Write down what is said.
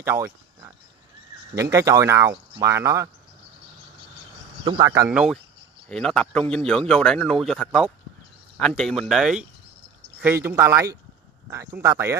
Chồi, những cái chồi nào mà nó chúng ta cần nuôi thì nó tập trung dinh dưỡng vô để nó nuôi cho thật tốt. Anh chị mình để ý khi chúng ta lấy, chúng ta tỉa.